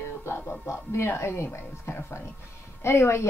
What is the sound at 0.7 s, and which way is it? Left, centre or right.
A woman's voice, left.